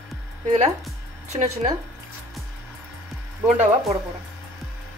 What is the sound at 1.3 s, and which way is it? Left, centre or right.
Speech, right.